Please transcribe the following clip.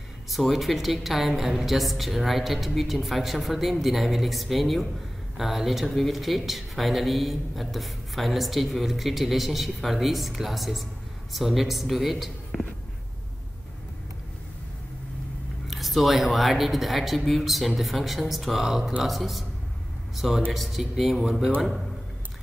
So it will take time. I will just write attribute and function for them, then I will explain you. Later we will create, finally at the final stage we will create relationship for these classes. So let's do it. So I have added the attributes and the functions to all classes. So let's check them one by one.